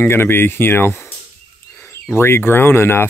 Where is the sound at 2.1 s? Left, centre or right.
Left.